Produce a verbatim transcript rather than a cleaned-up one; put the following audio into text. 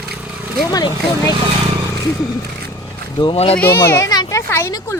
దోమలు ఎక్కువ ఉన్నాయి ఇక్కడ. దోమల దోమల. ఏంటంటే సైనికులు.